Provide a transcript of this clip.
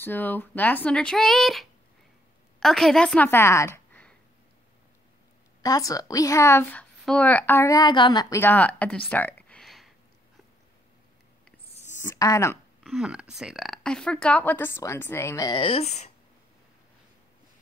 So, last under trade. Okay, that's not bad. That's what we have for our Bagon that we got at the start. I don't want to say that. I forgot what this one's name is.